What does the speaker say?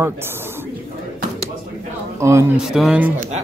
Unstun.